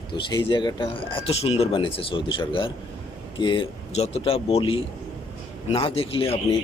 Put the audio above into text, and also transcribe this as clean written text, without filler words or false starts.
তো সেই জায়গাটা এত সুন্দর বানিয়েছে সৌদি সরকার কে যতটা বলি না দেখলে আপনি।